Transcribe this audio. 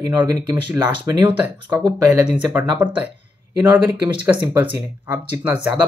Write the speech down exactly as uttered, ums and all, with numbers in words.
Inorganic chemistry last में नहीं होता है, उसको आपको पहले दिन से पढ़ना पड़ता है। इनऑर्गेनिक केमिस्ट्री का सिंपल सीन है, आप जितना ज़्यादा।